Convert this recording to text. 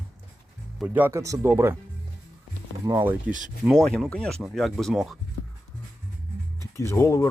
Подяка, це добре. Гнали якісь ноги, ну, звісно, як без ног. Якісь голови.